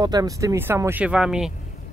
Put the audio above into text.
Potem z tymi samosiewami.